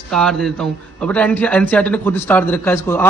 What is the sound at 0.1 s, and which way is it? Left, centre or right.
A man's voice, centre.